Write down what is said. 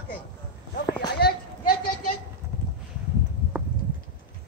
Dobrý, a jeď, jeď, jeď, jeď.